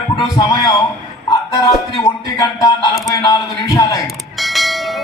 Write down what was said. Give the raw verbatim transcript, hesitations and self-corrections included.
ఇప్పుడు సమయం అర్ధరాత్రి ఒంటి గంట నలభై నాలుగు నిమిషాలైంది.